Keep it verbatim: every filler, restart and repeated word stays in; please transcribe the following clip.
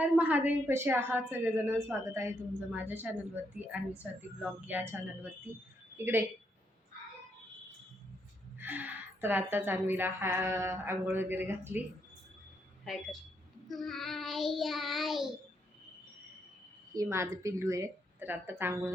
हर महादेव, कसे आहात सगळेजण? स्वागत आहे तुमचं माझ्या चॅनलवरती आणि स्वाती ब्लॉग या चॅनलवरती. इकडे तर आताच अन्वीला हा आंघोळ वगैरे घातली. हाय कर. ही माझं पिल्लू आहे. तर आत्ताच आंघोळ.